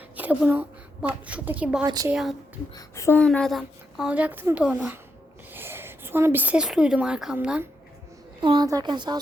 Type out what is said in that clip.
Kitabını şuradaki bahçeye attım. Sonradan alacaktım da onu. Sonra bir ses duydum arkamdan. Onu atarken sağ.